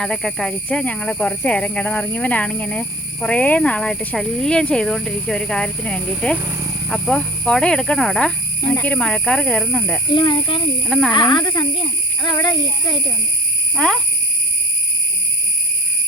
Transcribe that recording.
അതൊക്കെ കഴിച്ച് ഞങ്ങൾ കുറച്ച് നേരം കിടന്നുറങ്ങിയവനാണിങ്ങനെ കുറേ നാളായിട്ട് ശല്യം ചെയ്തുകൊണ്ടിരിക്കും ഒരു കാര്യത്തിന് വേണ്ടിയിട്ട്. അപ്പോൾ കുട എടുക്കണോടാ? എനിക്കൊരു മഴക്കാറ് കയറുന്നുണ്ട്. ഇല്ല, മഴക്കാറില്ല. എടാ, നനയും. അത് സന്ധ്യയാണ്. അത് അവിടെ ഇരുട്ടായിട്ട് വന്നു. ഏ?